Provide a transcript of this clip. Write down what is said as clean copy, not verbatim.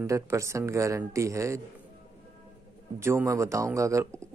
100% guarantee है। जो मैं बताऊंगा अगर।